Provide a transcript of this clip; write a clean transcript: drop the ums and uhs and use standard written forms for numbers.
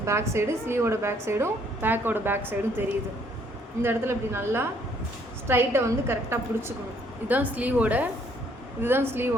Back side, ஸ்லீவோட back சைடும் பேக்கோட பேக் சைடும் தெரியுது. இந்த இடத்துல இப்படி நல்லா ஸ்ட்ரைட்டை வந்து கரெக்டாக பிடிச்சிக்கணும். இதுதான் ஸ்லீவோட.